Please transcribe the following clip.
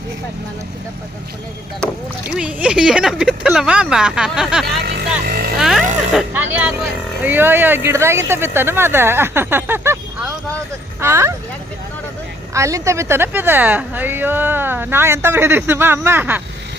ಇವು ಏನ ಬಿತ್ತಲ್ಲ ಮಾಮ? ಆ? ಅಯ್ಯೋ ಅಯ್ಯೋ, ಗಿಡದಾಗಿಂತ ಬಿತ್ತನ ಮಾದ? ಹೌದೌದು. ಆ? ಅಲ್ಲಿಂದ ಬಿತ್ತನಪ್ಪ ಇದ? ಅಯ್ಯೋ, ನಾ ಎಂತ ಬೈದ್ರಿದ್ದಮ್ಮ ಅಮ್ಮ.